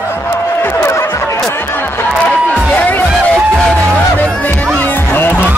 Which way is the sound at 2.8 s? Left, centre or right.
Left.